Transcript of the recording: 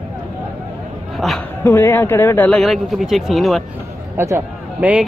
मुझे यहाँ खड़े हुए डर लग रहा है क्योंकि पीछे एक सीन हुआ है। अच्छा, मैं ये।